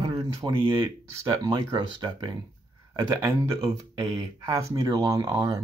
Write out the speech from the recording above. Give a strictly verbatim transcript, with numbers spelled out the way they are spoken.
hundred twenty-eight step microstepping at the end of a half meter long arm.